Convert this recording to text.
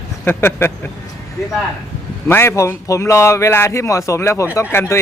ที่บ้าน ไม่ผมรอเวลาที่เหมาะสมแล้วผมต้องกันตัว